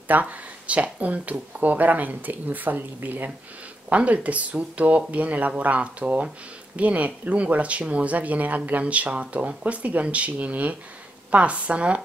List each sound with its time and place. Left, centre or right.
0.1 s speech: right